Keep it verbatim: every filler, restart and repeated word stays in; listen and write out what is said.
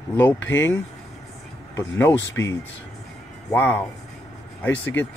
Low ping, but no speeds. Wow. I used to get